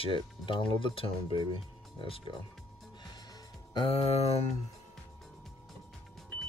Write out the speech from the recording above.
Shit, download the tune, baby. Let's go.